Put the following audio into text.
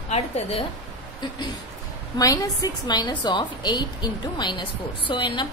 அடுத்தது minus 6 minus of 8 into minus 4. So என்ன?